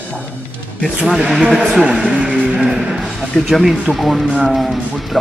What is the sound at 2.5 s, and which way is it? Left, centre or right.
Music, centre.